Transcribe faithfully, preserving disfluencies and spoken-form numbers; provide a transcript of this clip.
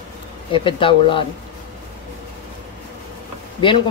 Espectacular. ¿Vieron cómo?